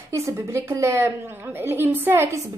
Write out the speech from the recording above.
يسبب لك الإمساك، يسبب.